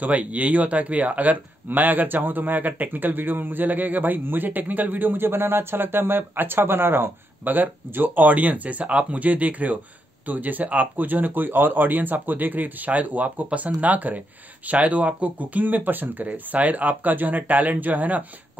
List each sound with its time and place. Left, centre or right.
0.0 s a man's voice: right